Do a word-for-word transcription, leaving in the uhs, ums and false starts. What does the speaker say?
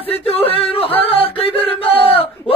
ستوهير وحراقي برما.